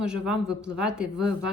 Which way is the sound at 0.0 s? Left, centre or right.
Centre.